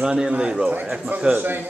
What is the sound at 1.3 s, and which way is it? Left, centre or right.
Speech, right.